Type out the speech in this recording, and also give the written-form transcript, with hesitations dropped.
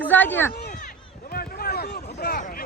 Сзади.